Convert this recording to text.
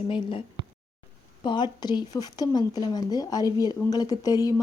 இல்லை. Part 3 fifth மந்தில் வந்து அறிவியல் உங்களுக்கு தெரியுமா?